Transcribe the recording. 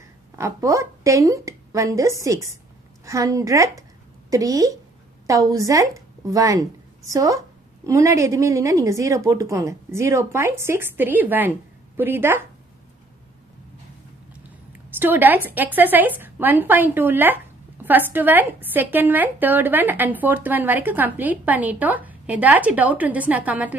அப்போ டென்த் வந்து 6, 100 3, 1000 1. ஸோ முன்னாடி எதுவுமே இல்லைன்னா நீங்கள் 0 போட்டுக்கோங்க. 0.631. புரியுதா students? Exercise 1.2ல first one, second one, third one and fourth one வரைக்கும் கம்ப்ளீட் பண்ணிட்டோம். ஏதாச்சும் டவுட் இருந்துச்சுன்னா கமெண்ட்ல.